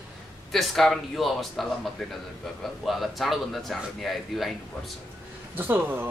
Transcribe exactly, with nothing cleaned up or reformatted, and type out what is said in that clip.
त्यसकारण यो अवस्थालाई मध्यनजर गरेर उहाँलाई चाँडोभन्दा चाँडो न्याय दिलाइनुपर्छ। जस्तो।